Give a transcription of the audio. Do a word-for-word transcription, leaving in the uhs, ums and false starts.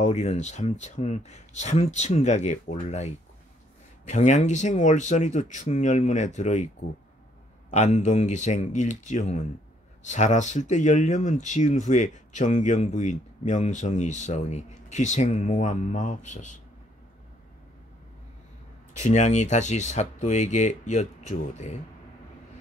가오리는 삼층, 삼층각에 올라있고 평양기생 월선이도 충렬문에 들어있고 안동기생 일지홍은 살았을 때 열녀문 지은 후에 정경부인 명성이 있사오니 기생 모함 마옵소서. 춘향이 다시 사또에게 여쭈오되.